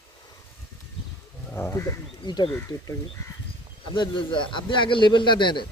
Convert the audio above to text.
ইটা কই, টেপটা কি? আপনি আগে লেভেলটা দেন।